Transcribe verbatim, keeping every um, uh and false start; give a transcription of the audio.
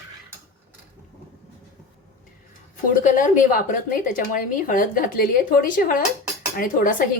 Food colour मी वापरत नाही, त्याच्यामुळे मी हळद घातलेली आहे, थोडीशी हळद आणि थोडासा हिंग.